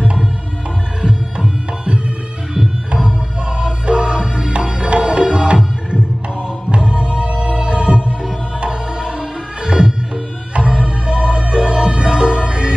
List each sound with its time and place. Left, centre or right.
1.0 s music: right
6.7 s music: right
8.5 s tabla: right
10.1 s music: right